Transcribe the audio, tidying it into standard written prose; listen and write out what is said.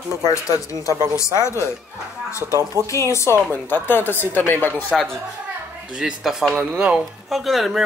Meu quarto não tá bagunçado, é? Só tá um pouquinho só, mas não tá tanto assim também bagunçado do jeito que você tá falando, não. Ó, galera, minha